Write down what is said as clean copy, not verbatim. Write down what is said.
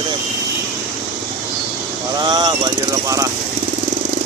Parah, banjirnya parah.